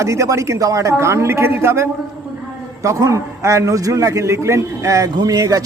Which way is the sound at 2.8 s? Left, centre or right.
Right.